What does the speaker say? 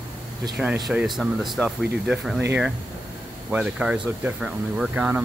Just trying to show you some of the stuff we do differently here, why the cars look different when we work on them.